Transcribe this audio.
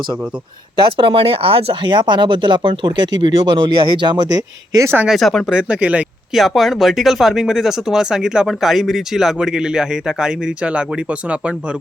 चघळतो. त्याचप्रमाणे आज ह्या पानाबद्दल आपण थोडक्यात ही व्हिडिओ बनवली आहे, ज्यामध्ये हे सांगायचा आपण प्रयत्न केला आहे की आपण व्हर्टिकल फार्मिंगमध्ये जसं तुम्हाला सांगितलं, आपण काळी मिरीची लागवड केलेली आहे. त्या काळी मिरीच्या लागवडीपासून आपण.